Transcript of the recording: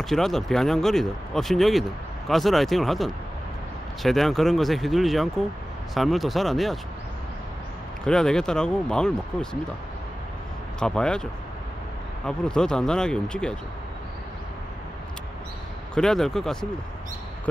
질하든 비아냥거리든 업신여기든 가스라이팅을 하든 최대한 그런 것에 휘둘리지 않고 삶을 또 살아내야죠. 그래야 되겠다라고 마음을 먹고 있습니다. 가봐야죠. 앞으로 더 단단하게 움직여야죠. 그래야 될 것 같습니다.